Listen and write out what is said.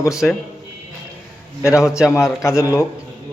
করছে। এরা হচ্ছে আমার কাজের লোক।